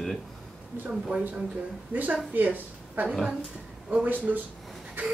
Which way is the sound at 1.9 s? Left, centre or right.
Right.